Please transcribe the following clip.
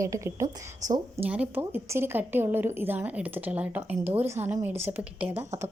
ആയിട്ട് കിട്ടും. സോ ഞാനിപ്പോൾ ഇച്ചിരി കട്ടിയുള്ളൊരു ഇതാണ് എടുത്തിട്ടുള്ളത് കേട്ടോ. എന്തോ ഒരു സാധനം മേടിച്ചപ്പോൾ കിട്ടിയതാണ്. അപ്പോൾ.